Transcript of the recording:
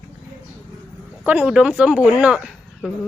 คนอุดมสมบูรณ์เนาะ